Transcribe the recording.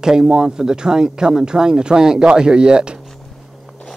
Came on for the train, coming train. The train ain't got here yet.